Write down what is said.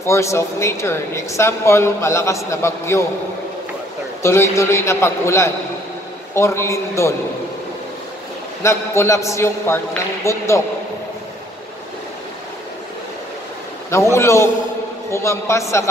Force of nature. Example, malakas na bagyo, tuloy-tuloy na pag-ulan, or lindol. Nag-collapse yung part ng bundok. Nahulog, humampas sa